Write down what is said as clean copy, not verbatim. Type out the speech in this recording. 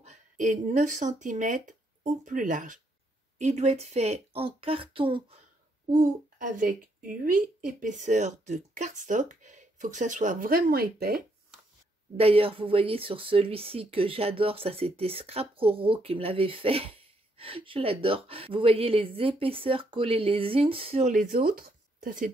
et 9 cm au plus large. Il doit être fait en carton ou avec 8 épaisseurs de cardstock. Il faut que ça soit vraiment épais. D'ailleurs, vous voyez sur celui-ci que j'adore, ça c'était Scraproro qui me l'avait fait. Je l'adore. Vous voyez les épaisseurs collées les unes sur les autres. Ça c'est